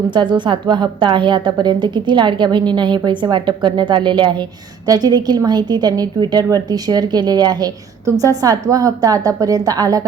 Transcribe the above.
तुमचा जो सातवा हप्ता आहे, आतापर्यंत किती लाडक्या बहिणींना हे पैसे वाटप करण्यात आलेले आहे, त्याची देखील माहिती त्यांनी ट्विटरवरती शेअर केलेली आहे. तुमचा सातवा हप्ता आतापर्यंत आला का?